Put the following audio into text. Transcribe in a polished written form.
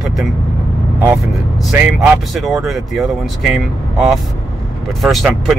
Put them off in the same opposite order that the other ones came off. But first I'm putting